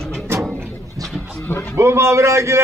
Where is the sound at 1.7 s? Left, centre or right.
Right.